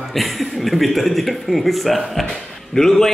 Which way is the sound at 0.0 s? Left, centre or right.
Centre.